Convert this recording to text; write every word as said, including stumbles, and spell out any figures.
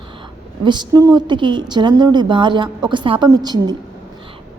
విష్ణుమూర్తికి జలంధరుడి భార్య ఒక శాపం ఇచ్చింది.